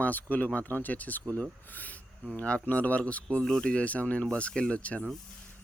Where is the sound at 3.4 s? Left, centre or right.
Centre.